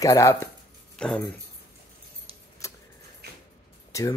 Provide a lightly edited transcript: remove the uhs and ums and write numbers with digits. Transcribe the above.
Got up, doing